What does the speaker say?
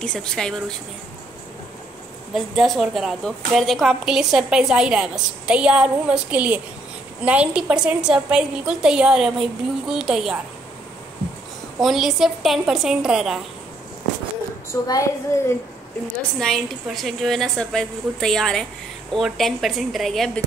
Subscriber हो चुके हैं, बस 10 और करा दो। फिर देखो आपके लिए सरप्राइज आ ही रहा है, बस तैयार हूँ मैं उसके लिए। 90% सरप्राइज बिल्कुल तैयार है भाई, बिल्कुल तैयार। ओनली सिर्फ 10% रह रहा है। सो गाइस बस 90% जो है ना सरप्राइज बिल्कुल तैयार है और 10% रह गया है।